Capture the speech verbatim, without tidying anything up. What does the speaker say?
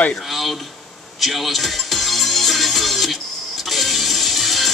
Proud, jealous.